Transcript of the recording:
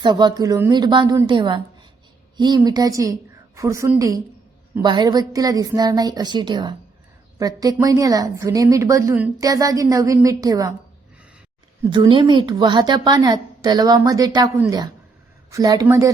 1.25 kilo मीठ बांधून ठेवा. ही मिठाची फुरसुंडी बाहेर व्यक्तीला दिसणार नाही अशी ठेवा. प्रत्येक महिन्याला जुने मीठ बदलून त्या जागी नवीन मीठ ठेवा. जुने मीठ वाहत्या पाण्यात तलावामध्ये टाकून द्या. फ्लॅटमध्ये.